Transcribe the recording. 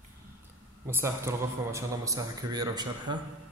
مساحة الغرفة ما شاء الله مساحة كبيرة وشرحة.